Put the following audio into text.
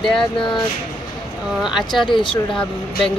सद्यान आचार्य institute आहा.